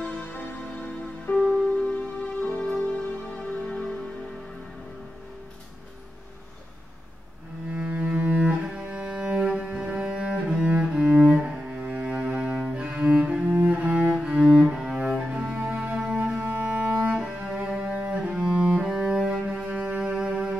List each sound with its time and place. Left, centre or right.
0.0 s music: left; by 3.8 s centre
7.7 s cello: right
8.4 s cello: centre
19.2 s music: centre